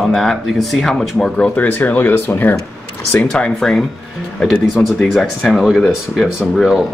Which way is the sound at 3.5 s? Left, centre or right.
Centre.